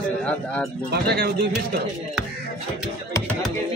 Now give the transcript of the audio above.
বাসা দুই পিস করো।